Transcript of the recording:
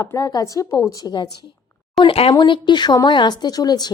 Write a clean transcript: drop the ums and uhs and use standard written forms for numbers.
আপনার কাছে পৌঁছে গেছে। এখন এমন একটি সময় আসতে চলেছে।